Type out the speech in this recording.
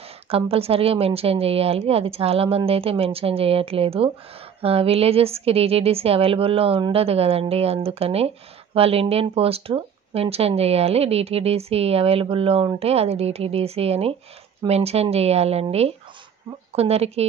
కంపల్సరీగా మెన్షన్ చేయాలి. అది చాలామంది అయితే మెన్షన్ చేయట్లేదు. విలేజెస్కి డిటీడీసీ అవైలబుల్లో ఉండదు కదండి, అందుకనే వాళ్ళు Indian post mention చేయాలి. డిటీడీసీ అవైలబుల్లో ఉంటే అది డిటీడీసీ అని మెన్షన్ చేయాలండి. కొందరికి.